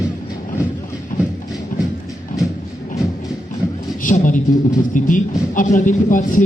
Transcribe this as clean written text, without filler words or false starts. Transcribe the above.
সম্মানিত উপস্থিতি, আপনারা দেখতে পাচ্ছেন।